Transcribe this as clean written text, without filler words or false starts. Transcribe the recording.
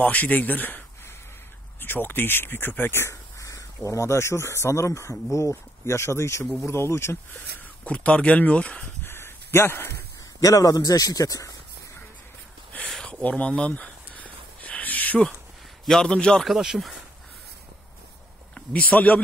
Vahşi değildir. Çok değişik bir köpek. Ormanda yaşıyor. Sanırım bu yaşadığı için, bu burada olduğu için kurtlar gelmiyor. Gel. Gel evladım, bize eşlik et. Ormandan şu yardımcı arkadaşım bir salya.